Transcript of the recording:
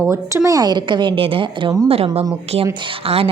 ஒற்றுமையாக இருக்க வேண்டியது ரொம்ப ரொம்ப முக்கியம். ஆனால்.